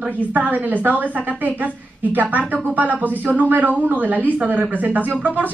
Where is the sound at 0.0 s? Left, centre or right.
Right.